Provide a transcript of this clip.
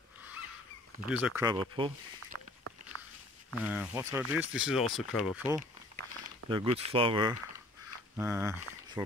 These are crabapple. What are these? This is also crabapple. They're good flower for